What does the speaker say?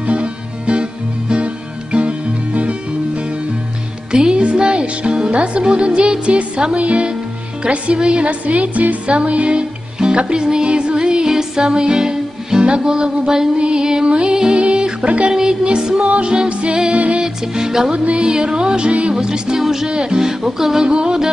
Ты знаешь, у нас будут дети самые красивые на свете, самые капризные и злые, самые на голову больные. Мы их прокормить не сможем, все эти голодные рожи в возрасте уже около года.